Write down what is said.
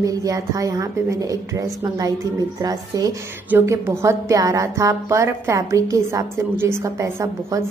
मिल गया था। यहाँ पे मैंने एक ड्रेस मंगाई थी मिंत्रा से जो कि बहुत प्यारा था, पर फैब्रिक के हिसाब से मुझे इसका पैसा बहुत।